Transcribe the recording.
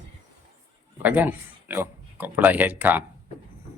લાગે ને? જો કપડા હેરખા.